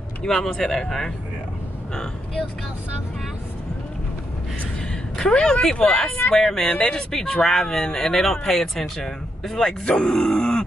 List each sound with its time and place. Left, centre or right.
0.2 s speech: centre
5.1 s speech: centre
6.3 s speech: centre
6.6 s speech: left
7.1 s speech: centre